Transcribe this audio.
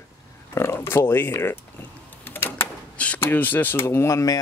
Fully here. Excuse, this is a one-man